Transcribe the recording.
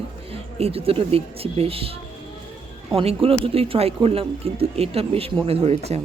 এই জুতোটা দেখছি বেশ, অনেকগুলো জুতোই ট্রাই করলাম, কিন্তু এটা বেশ মনে ধরেছে।